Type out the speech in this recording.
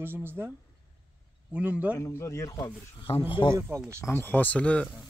O'zimizdan unumdor yer qoldirish. Ham Unumdor yer qoldirish. Ham hosili.